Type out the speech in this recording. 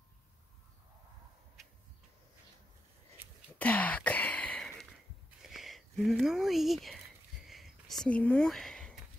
Так. Ну и сниму.